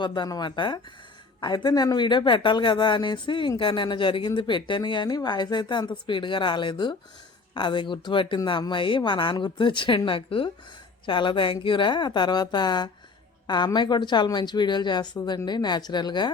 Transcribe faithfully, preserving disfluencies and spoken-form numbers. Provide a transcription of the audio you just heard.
వద్దనమాట. అయితే నేను వీడియో పెట్టాలి కదా అనేసి ఇంకా నిన్న జరిగింది పెట్టాను, కానీ వాయిస్ అయితే అంత స్పీడ్గా రాలేదు. అది గుర్తుపట్టింది ఆ అమ్మాయి, మా నాన్న గుర్తు వచ్చాడు నాకు. చాలా thank you రా. ఆ తర్వాత ఆ అమ్మాయి కూడా చాలా మంచి వీడియోలు చేస్తుందండి న్యాచురల్గా.